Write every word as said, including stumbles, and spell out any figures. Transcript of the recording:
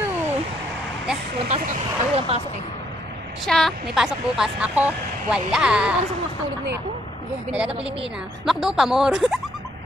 Yeah. Walang pasok. Ano, walang pasok eh. Siya, may pasok bukas. Ako, wala. Ano sa makatulog na ito? Dalaga Pilipina. McDo pa more.